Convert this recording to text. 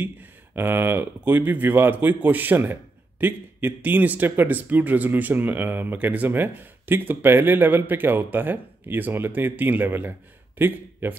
कोई भी विवाद, कोई क्वेश्चन है, ठीक, ये 3 स्टेप का dispute resolution mechanism है, ठीक। तो पहले लेवल पे क्या होता है ये समझ लेते हैं, ये 3 लेवल है, ठीक, या।